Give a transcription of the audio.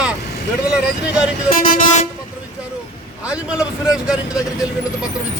విడదల రజనీ గారి ఇంటి దగ్గరికి వినతి పత్రం ఇచ్చారు. ఆదిమూలపు సురేష్ గారి ఇంటి దగ్గరికి వెళ్ళి వినతి పత్రం ఇచ్చారు.